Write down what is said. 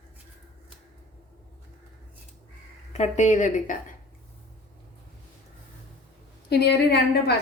Cut ചെയ്തെടുക്കാം. ഇനി ഒരു 2